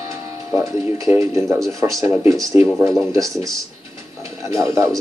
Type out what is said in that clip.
But the UK, and that was the first time I'd beaten Steve over a long distance, and that was.